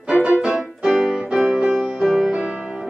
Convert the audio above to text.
(no speech)